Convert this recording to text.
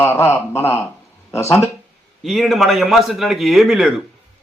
మన ఈయనని మనం విమర్శించడానికి ఏమీ లేదు.